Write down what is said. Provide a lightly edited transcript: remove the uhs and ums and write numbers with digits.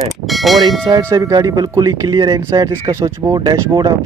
और इनसाइड से भी गाड़ी बिल्कुल ही क्लियर है। इनसाइड इसका switch board, dashboard आप।